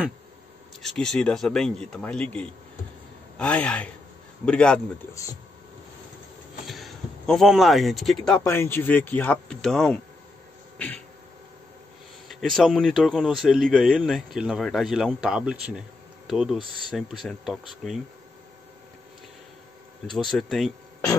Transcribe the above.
Esqueci dessa bendita, mas liguei. Ai, ai. Obrigado, meu Deus. Então vamos lá, gente. O que que dá pra gente ver aqui rapidão? Esse é o monitor quando você liga ele, né? Que ele na verdade ele é um tablet, né? Todo 100% touchscreen. Onde você tem